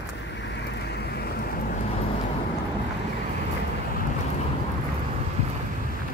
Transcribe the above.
(no speech)